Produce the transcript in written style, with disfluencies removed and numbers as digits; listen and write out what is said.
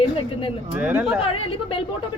വെക്കുന്നതെന്ന്. ഇപ്പൊ പഴയ, ഇപ്പൊ ബെൽ ബോട്ടം.